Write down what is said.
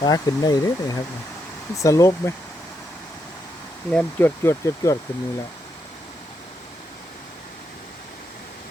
ปลาขึ้นได้เด้อครับ สโลปไหม แล่นจวดจวดจวดจวดขึ้นนี่แหละ